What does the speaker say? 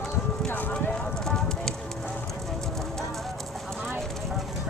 No, yeah, I'll go to the bank and then I'll come over and then I might make.